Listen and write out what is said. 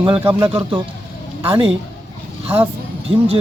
मंगलकामना करतो आणि हा भीम.